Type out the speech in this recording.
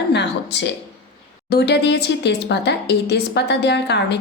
না হচ্ছে। দইটা দিয়েছি তেজপাতা। এই তেজপাতা দেওয়ার কারণে।